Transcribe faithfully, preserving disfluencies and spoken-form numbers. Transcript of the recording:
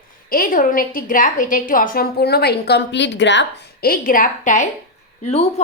এই ধরুন একটি গ্রাফ, এটা একটি অসম্পূর্ণ বা ইনকমপ্লিট গ্রাফ। এই গ্রাফটায় লুপ।